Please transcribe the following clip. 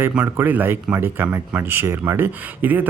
ಮಾಡ್ಕೊಳ್ಳಿ, ಲೈಕ್ ಮಾಡಿ, ಕಮೆಂಟ್ ಮಾಡಿ, ಶೇರ್ ಮಾಡಿ. ಇದೇ.